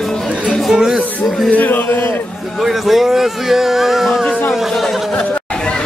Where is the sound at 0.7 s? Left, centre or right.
Centre.